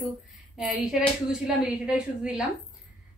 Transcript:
রিঠাটাই শুধু ছিল, আমি রিঠাটাই শুধু দিলাম।